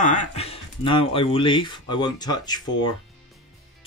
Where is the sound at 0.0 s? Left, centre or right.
Left.